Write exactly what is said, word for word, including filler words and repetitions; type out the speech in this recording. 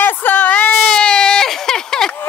Eso, ¡eh!